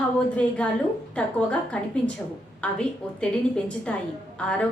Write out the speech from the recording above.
భావోద్వేగాలు తక్కువగా కనిపించవు. అవి ఒత్తిడిని పెంచుతాయి.